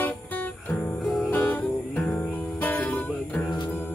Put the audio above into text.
Akong.